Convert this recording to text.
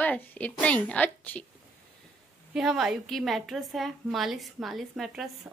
बस इतना ही। अच्छी। यह वायु की मैट्रेस है, मालिश मैट्रेस।